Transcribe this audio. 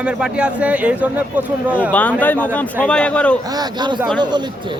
Party আছে, এই জন্য প্রচন্ড। ও বান্দাই মোকাম সবাই একবার। হ্যাঁ, গারস্থ লোকও নিচ্ছে।